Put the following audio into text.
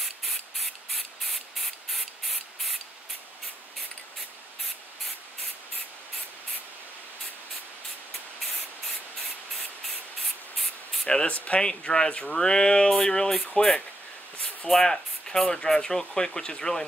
Yeah, this paint dries really, really quick. This flat color dries real quick, which is really